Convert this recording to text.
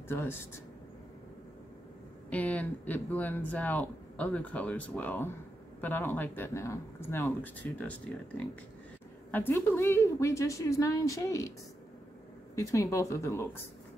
Dust. And it blends out other colors well, but I don't like that now because now it looks too dusty, I think. I do believe we just used 9 shades between both of the looks.